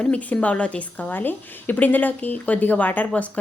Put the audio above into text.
Mixing బౌల్లో తీసుకోవాలి. ఇప్పుడు ఇందులోకి కొద్దిగా వాటర్ పోసుకొని.